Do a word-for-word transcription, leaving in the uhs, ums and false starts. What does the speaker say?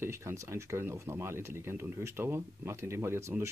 Ich kann es einstellen auf normal, intelligent und Höchstdauer. Macht in dem Fall jetzt einen Unterschied.